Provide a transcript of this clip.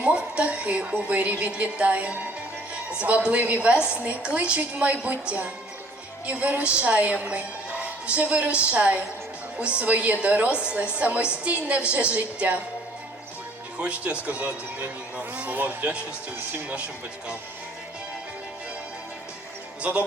Мов птахи у вирій відлітаєм. Звабливі весни кличуть в майбуття. І вирушаєм ми, вже вирушаєм у своє доросле, самостійне вже життя. І хочеться сказати нині нам слова вдячності усім нашим батькам. За.